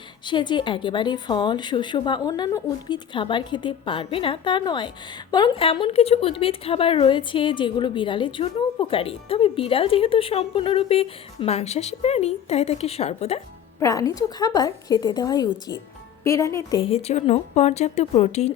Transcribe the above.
সে যে একেবারে ফল, শস্য বা অন্যান্য উদ্ভিদ খাবার খেতে পারবে না তা নয়, বরং এমন কিছু উদ্ভিদ খাবার রয়েছে যেগুলো বিড়ালের জন্য উপকারী। তবে বিড়াল যেহেতু সম্পূর্ণরূপে মাংসাশী প্রাণী, তাই তাকে সর্বদা প্রাণীজ খাবার খেতে দেওয়াই উচিত। বিড়ালের দেহের জন্য পর্যাপ্ত প্রোটিন।